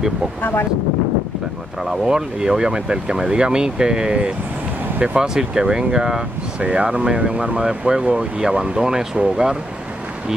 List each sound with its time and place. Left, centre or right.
0.4 s speech: left
1.9 s speech: centre